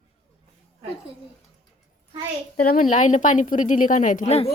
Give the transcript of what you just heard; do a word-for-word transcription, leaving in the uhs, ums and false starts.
त्याला म्हणलं, आईनं पाणीपुरी दिली का नाही तुला?